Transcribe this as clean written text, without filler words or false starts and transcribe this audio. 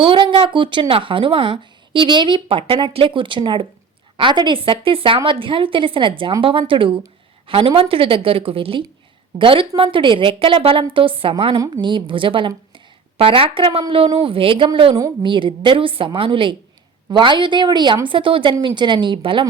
దూరంగా కూర్చున్న హనుమ ఇవేవీ పట్టనట్లే కూర్చున్నాడు. అతడి శక్తి సామర్థ్యాలు తెలిసిన జాంబవంతుడు హనుమంతుడి దగ్గరకు వెళ్ళి, గరుత్మంతుడి రెక్కల బలంతో సమానం నీ భుజబలం. పరాక్రమంలోనూ వేగంలోనూ మీరిద్దరూ సమానులే. వాయుదేవుడి అంశతో జన్మించిన నీ బలం.